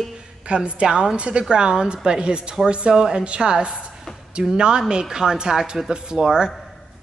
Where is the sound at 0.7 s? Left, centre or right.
Right.